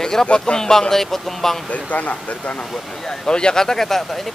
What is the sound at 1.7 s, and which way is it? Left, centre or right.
Speech, left.